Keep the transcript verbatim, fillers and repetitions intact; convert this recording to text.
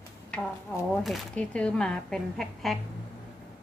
ก็เอาเห็ดที่ซื้อมาเป็นแพ็คๆ